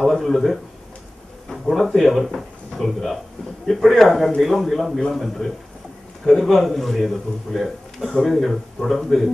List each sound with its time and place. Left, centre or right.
0.0 s a man's voice: centre